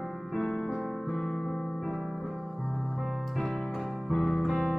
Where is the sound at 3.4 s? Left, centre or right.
Centre.